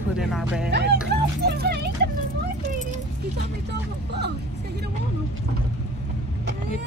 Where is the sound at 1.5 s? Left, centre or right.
Right.